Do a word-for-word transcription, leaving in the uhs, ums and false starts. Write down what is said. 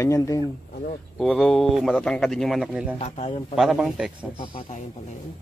Ganyan din. Ano? Puro matatangkad din yung manok nila. Patayan pala. Para bang Texas. Papatayan pala yun.